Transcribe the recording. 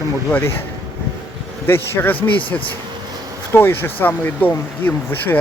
Дворі. Десь через місяць в той же самий дім вже.